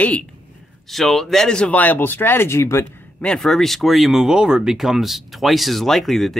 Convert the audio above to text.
8. So that is a viable strategy, but man, for every square you move over, it becomes twice as likely that